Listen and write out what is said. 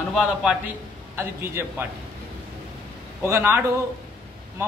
అనువాద పార్టీ అది BJP party. ఒకనాడు.